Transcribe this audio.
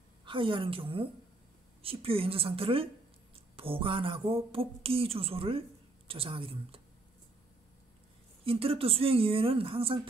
High하는 경우 CPU의 현재 상태를 보관하고 복귀 주소를 저장하게 됩니다. 인터럽트 수행 이후에는 항상.